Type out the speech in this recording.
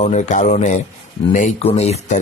কারণে নেই কোনো ইফতার।